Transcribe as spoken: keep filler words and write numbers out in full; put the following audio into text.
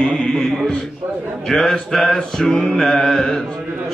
Just as soon as.